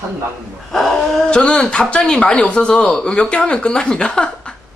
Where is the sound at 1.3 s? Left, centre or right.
Centre.